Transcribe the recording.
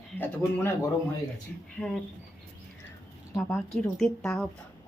এতক্ষণ মনে হয় গরম হয়ে গেছে। হ্যাঁ বাবা, কি রোদের তাপ।